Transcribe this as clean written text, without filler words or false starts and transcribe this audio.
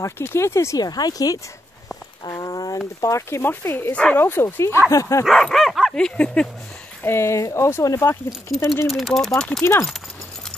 Barky Kate is here. Hi Kate. And Barky Murphy is here also, see? Also on the Barky contingent we've got Barky Tina.